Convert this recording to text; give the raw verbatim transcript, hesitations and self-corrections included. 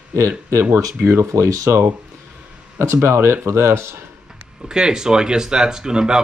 It, it works beautifully. So that's about it for this. Okay, so I guess that's gonna about